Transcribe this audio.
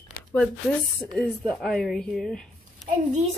But this is the eye right here. And these